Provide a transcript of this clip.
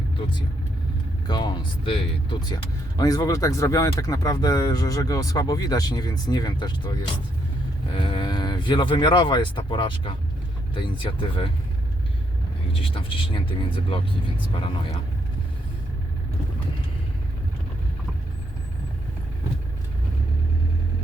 Konstytucja. Konstytucja. On jest w ogóle tak zrobiony tak naprawdę, że go słabo widać, nie? Więc nie wiem też, to jest wielowymiarowa jest ta porażka tej inicjatywy. Gdzieś tam wciśnięty między bloki, więc paranoja.